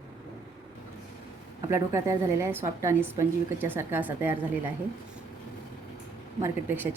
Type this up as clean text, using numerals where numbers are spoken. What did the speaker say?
आपला ढोकळा तयार झालेला आहे. सॉफ्ट आणि स्पंजी विकतच्यासारखा असा तयार झालेला आहे. मार्केटपेक्षा.